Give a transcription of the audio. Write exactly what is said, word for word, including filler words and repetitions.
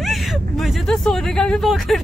मुझे तो सोने का भी मौका।